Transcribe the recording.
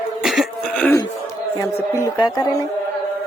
ये हमसे पिल्लू का करेले।